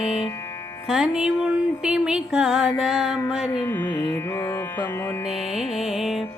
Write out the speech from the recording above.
కని ఉంటిమి కాదా మరి మీ రూపమునే.